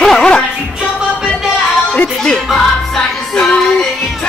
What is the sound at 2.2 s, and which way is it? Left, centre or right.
Speech, centre.